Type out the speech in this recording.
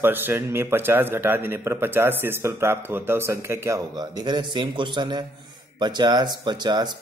में 50 घटा देने पर 50 शेषफल प्राप्त होता है, वो संख्या क्या होगा? देख रहे हैं सेम क्वेश्चन है, 50 50।